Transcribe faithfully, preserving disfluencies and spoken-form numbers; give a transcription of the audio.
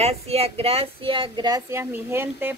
Gracias, gracias, gracias mi gente.